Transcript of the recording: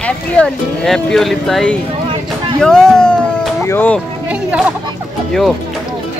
Happy Holi. Happy Holi ताई। यो। यो। यो।